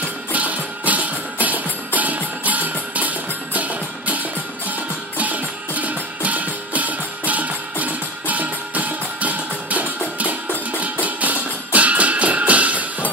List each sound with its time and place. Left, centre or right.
0.3 s music: right